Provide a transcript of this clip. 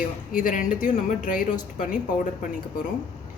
இதை ரெண்டுத்தையும் நம்ம ட்ரை ரோஸ்ட் பண்ணி பவுடர் பண்ணிக்க போகிறோம்.